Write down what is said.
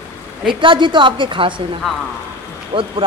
रिक्का जी तो आपके खास है ना? हाँ। बहुत पुराना।